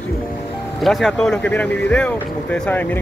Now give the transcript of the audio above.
Gracias a todos los que miran mi video. Como ustedes saben, miren.